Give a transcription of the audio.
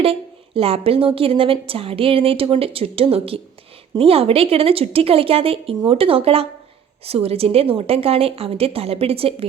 ലാപ്പിൽ നോക്കിയിരുന്നവൻ ചാടി എഴുന്നേറ്റുകൊണ്ട് ചുറ്റും നോക്കി. നീ അവിടെ കിടന്ന് ചുറ്റിക്കളിക്കാതെ ഇങ്ങോട്ട് നോക്കടാ. സൂരജിന്റെ നോട്ടം കാണെ അവന്റെ തല പിടിച്ച്.